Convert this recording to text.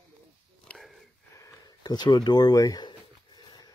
Go through a doorway.